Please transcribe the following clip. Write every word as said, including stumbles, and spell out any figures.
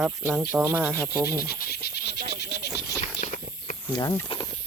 ครับหลังต่อมาครับผม ยัง